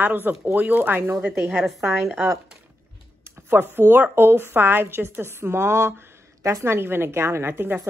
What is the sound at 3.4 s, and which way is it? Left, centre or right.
A woman's voice, right.